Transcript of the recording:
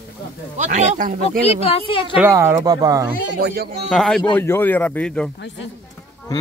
Otro poquito así. Claro, papá. Voy yo con... Ay, voy yo, de rapidito. Ay, sí.